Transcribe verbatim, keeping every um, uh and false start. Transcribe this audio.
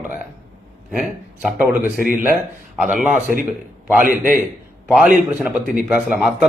சட்டம் ஒழுங்கு சரியில்லை, அதெல்லாம் சரி. பாலியல், டேய், பாலியல் பிரச்சனை பத்தி நீ பேசலாம். அத்தனை.